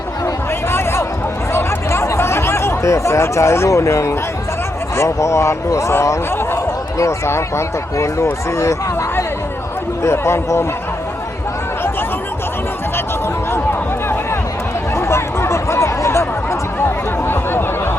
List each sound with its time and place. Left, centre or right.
0.7 s a sound: left
2.0 s speech: left
14.9 s chatter: left